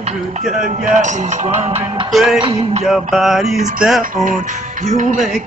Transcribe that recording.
Good girl, yeah, is wondering, praying your body's down. You make.